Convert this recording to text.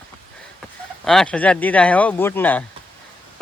8,000 દીધા હે હો બૂટના.